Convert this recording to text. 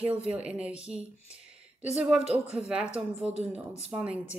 Heel veel energie. Dus er wordt ook gevraagd om voldoende ontspanning te